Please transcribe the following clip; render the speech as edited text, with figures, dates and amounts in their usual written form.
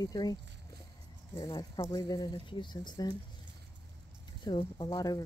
And I've probably been in a few since then. So a lot over.